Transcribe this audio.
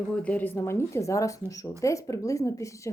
Його для різноманіття зараз ношу. Десь приблизно 1000.